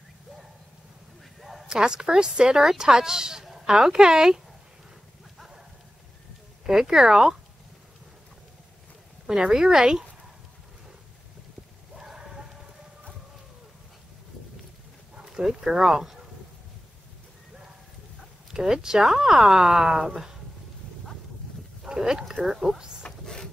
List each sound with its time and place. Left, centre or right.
1.4 s a sound: centre
1.7 s a woman's voice: centre
6.6 s speech: centre
9.4 s speech: centre
12.1 s a sound: centre
15.1 s speech: centre
18.5 s speech: centre
21.8 s speech: centre
22.8 s speech: centre
23.2 s printer: centre